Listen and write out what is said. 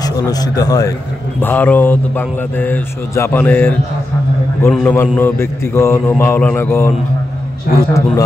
অনুষ্ঠিত হয়। ভারত, বাংলাদেশ ও জাপানের গণ্যমান্য ব্যক্তিগণ ও মাওলানাগণ গুরুত্বপূর্ণ।